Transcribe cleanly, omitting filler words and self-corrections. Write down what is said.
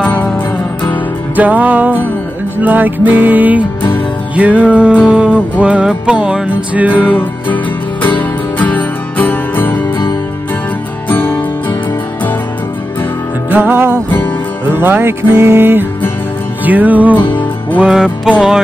And all like me, you were born to. And all like me, you were born.